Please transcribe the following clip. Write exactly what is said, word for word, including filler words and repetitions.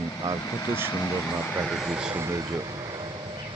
আর কত সুন্দর না প্রাকৃতিক সৌন্দর্য।